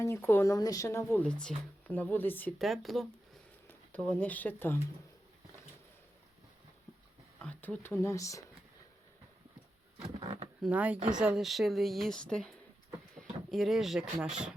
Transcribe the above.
Нікого, ну вони ще на вулиці. На вулиці тепло, то вони ще там. А тут у нас Найді залишили їсти. І рижик наш.